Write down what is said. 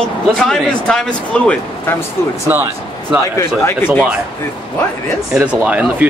Listen to me. Time is fluid. Time is fluid. It's not. It's not, actually. It's a lie. What? It is? It is a lie. In the future.